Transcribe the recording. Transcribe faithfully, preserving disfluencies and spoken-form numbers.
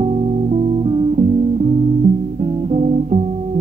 (no speech)